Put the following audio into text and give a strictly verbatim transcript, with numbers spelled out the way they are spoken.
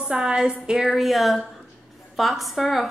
Size area faux fur.